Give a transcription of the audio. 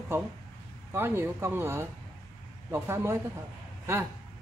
Khủng, có nhiều công nghệ đột phá mới tích hợp ha.